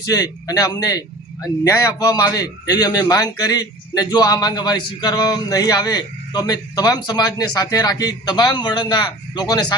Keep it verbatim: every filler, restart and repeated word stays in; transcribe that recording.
છે અને અમને ન્યાય આપવામાં આવે એવી અમે માંગ કરી ને જો આ માંગ અમારી સ્વીકારવામાં નહીં આવે તો અમે તમામ સમાજને સાથે રાખી, તમામ વર્ણના લોકોને.